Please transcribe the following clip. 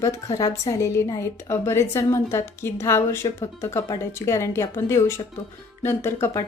खराब झालेली नाहीत. बरेच जण म्हणतात की 10 वर्ष फक्त कपाटाची गॅरंटी आपण देऊ शकतो, नंतर कपाट.